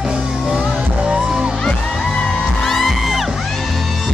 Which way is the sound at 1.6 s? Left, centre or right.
Centre.